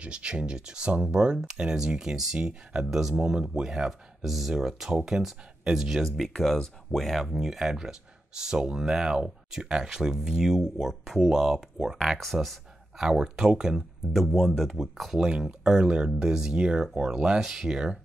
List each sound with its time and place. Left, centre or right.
0.0 s speech: right
6.0 s speech: centre
14.1 s speech: centre